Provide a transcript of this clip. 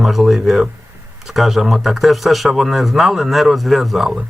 Можливі, скажімо так, те все, що вони знали, не розв'язали.